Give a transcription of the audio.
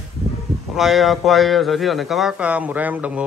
Hôm nay quay giới thiệu này các bác một em đồng hồ.